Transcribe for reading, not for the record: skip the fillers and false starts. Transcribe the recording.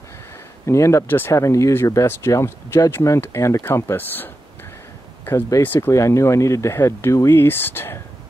And you end up just having to use your best judgment and a compass. Because basically I knew I needed to head due east.